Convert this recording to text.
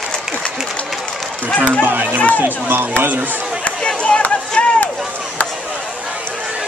Returned by number 6, Lamont Weathers.